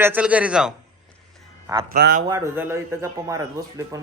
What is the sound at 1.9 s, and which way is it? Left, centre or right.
Speech, right.